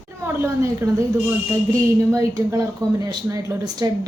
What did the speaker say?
Model വന്നേക്കുന്നത് ഇതുപോലത്തെ ഗ്രീനും വൈറ്റും കളർ കോമ്പിനേഷൻ ആയിട്ടുള്ള ഒരു സ്റ്റഡ്.